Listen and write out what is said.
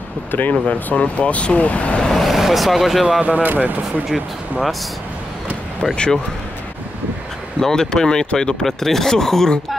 O treino, velho. Só não posso com essa água gelada, né, velho? Tô fudido. Mas partiu. Dá um depoimento aí do pré-treino do Guru.